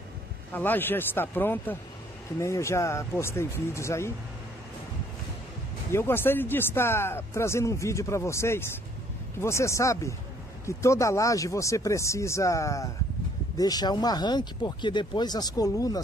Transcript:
A laje já está pronta, que nem eu já postei vídeos aí. E eu gostaria de estar trazendo um vídeo para vocês, que você sabe que toda laje você precisa deixar um arranque, porque depois as colunas